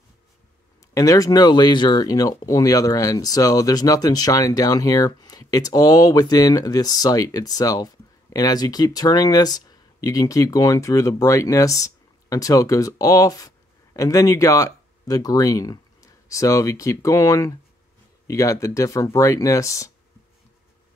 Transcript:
And there's no laser, on the other end. So there's nothing shining down here. It's all within this sight itself. And as you keep turning this, you can keep going through the brightness until it goes off. And then you got the green. So if you keep going, you got the different brightness.